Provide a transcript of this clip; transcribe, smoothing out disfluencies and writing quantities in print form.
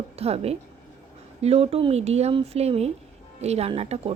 করতে হবে। Low to medium ফ্লেমে এই রান্নাটা।